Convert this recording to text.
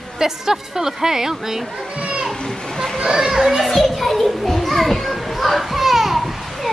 They're stuffed full of hay, aren't they?